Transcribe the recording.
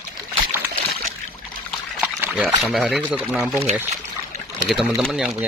Ya, sampai hari ini tetap menampung guys. Bagi teman-teman yang punya